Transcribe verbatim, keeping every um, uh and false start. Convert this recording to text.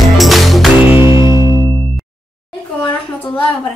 عليكم ورحمة الله وبركاته.